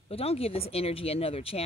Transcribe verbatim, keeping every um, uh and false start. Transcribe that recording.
But don't give this energy another chance.